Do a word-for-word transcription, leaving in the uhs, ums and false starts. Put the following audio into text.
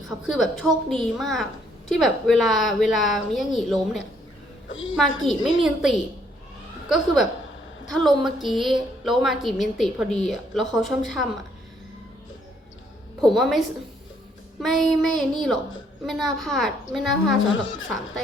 ครับ คือแบบโชคดีมาก ที่แบบเวลาเวลามิยางิล้มเนี่ย มากิไม่มี ulti ก็คือแบบถ้าล้มเมื่อกี้แล้วมากิมี ulti พอดีอะแล้วเขาช่ำๆอะ ผมว่าไม่ ไม่ไม่นี่หรอก ไม่น่าพลาด ไม่น่าพลาดสำหรับสามแต้ม